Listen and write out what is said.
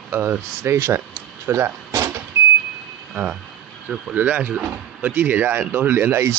Station 车站，啊，这火车站是和地铁站都是连在一起。